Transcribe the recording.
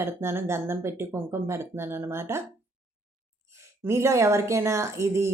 పెడుతున్నాను, గంధం పెట్టి కుంకుమ పెడుతున్నాను అనమాట. మీలో ఎవరికైనా ఇది